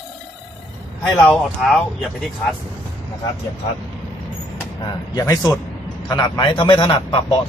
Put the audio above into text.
ให้เราเอาเท้าเหยียบไปที่คลัตช์นะครับเหยียบคลัตช์ เหยียบให้สุดถนัดไหมถ้าไม่ถนัดปรับเบาะ